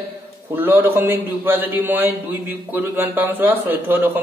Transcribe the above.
16.2ৰ পৰা যদি মই 2 বিয়োগ কৰোঁ, কিমান পাম চোৱা, 14।